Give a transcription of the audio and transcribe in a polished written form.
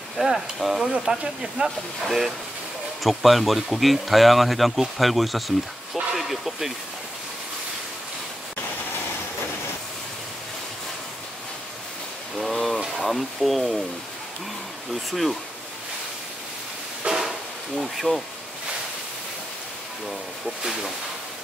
예, 아. 요요 다 해놨답니다. 네. 족발, 머릿고기, 다양한 해장국 팔고 있었습니다. 껍데기요, 껍데기. 아, 밤뽕. 여기 수육. 오, 혀. 야, 껍데기랑.